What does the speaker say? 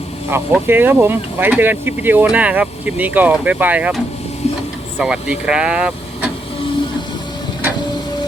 โอเคครับผม ไว้เจอกันคลิปวิดีโอหน้าครับ คลิปนี้ก็บ๊ายบายครับ สวัสดีครับ